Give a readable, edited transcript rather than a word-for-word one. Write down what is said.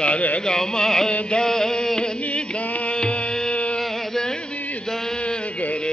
Re ga ma da ni da re ni da ga.